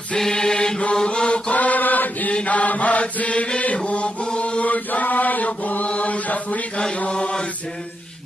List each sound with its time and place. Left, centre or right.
0.1 s mantra: centre
1.5 s chant: left
2.3 s mantra: left
3.7 s chant: left
7.1 s mantra: left